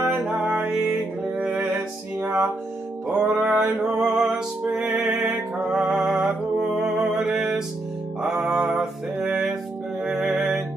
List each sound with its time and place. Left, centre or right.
2.2 s music: right
3.1 s music: centre
3.3 s mantra: centre
4.0 s music: centre
6.8 s mantra: centre
8.5 s mantra: centre
10.0 s music: centre